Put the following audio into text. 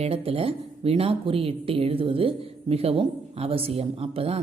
இடத்துல வினா குறியிட்டு எழுதுவது மிகவும் அவசியம். அப்போ தான்.